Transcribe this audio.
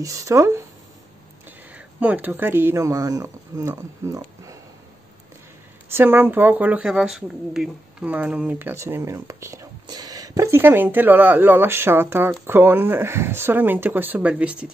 Visto? Molto carino, ma no, no, no. Sembra un po' quello che aveva su Ruby, ma non mi piace nemmeno un pochino. Praticamente l'ho lasciata con solamente questo bel vestitino.